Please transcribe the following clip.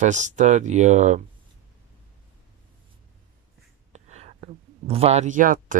Manifestări variate.